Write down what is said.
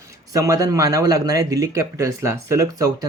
समाधान मानावं लागणार आहे दिल्ली कॅपिटल्सला. सलग चौथ्यांदा.